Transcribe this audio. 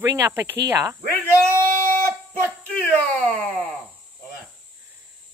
Ring up Akia. Ring up Akia! Like that.